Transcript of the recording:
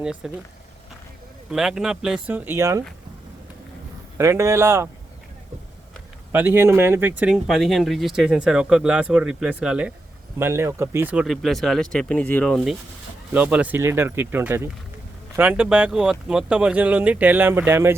చేస్తుంది. Magna plus Ian, 2015 manufacturing, 15 registration sir. ఒక్క glass కూడా రిప్లేస్ కాలే మళ్ళీ, ఒక్క పీస్ కూడా రిప్లేస్ కాలే. స్టెప్ని జీరో ఉంది. లోపల సిలిండర్ కిట్ ఉంటుంది. ఫ్రంట్ బ్యాక్ మొత్తం ఒరిజినల్ ఉంది. Tail lamp damage.